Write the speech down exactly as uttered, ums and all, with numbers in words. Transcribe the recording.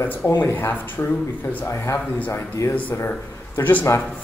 That's only half true because I have these ideas that are, they're just not.